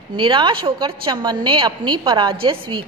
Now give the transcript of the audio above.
निराश होकर चमन ने अपनी पराजय स्वीकार।